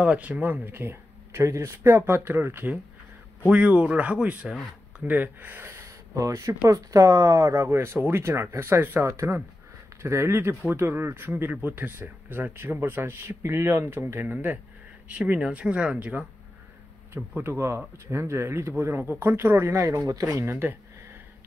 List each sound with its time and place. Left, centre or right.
0.0 s speech: right
3.4 s speech: right
5.0 s speech: right
5.7 s speech: right
9.0 s speech: right
13.4 s speech: right
14.3 s speech: right
17.4 s speech: right
19.7 s speech: right